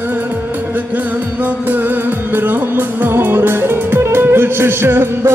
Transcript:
Dikim nakim bira min nare. Tu çi şenda.